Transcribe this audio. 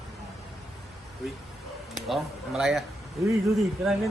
เฮ้ย ลองทำอะไรอ่ะ เฮ้ยดูดิกำลังเล่น